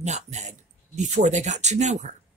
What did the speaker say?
Nutmeg before they got to know her.